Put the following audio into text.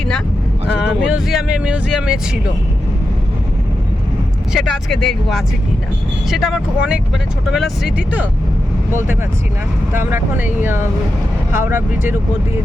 না, মিউজিয়ামে ছিল, সেটা আজকে দেখবো আছে কি না। সেটা আমার খুব অনেক মানে ছোটবেলার স্মৃতি তো বলতে পারছি না। তো আমরা এখন এই হাওড়া ব্রিজের উপর দিয়ে।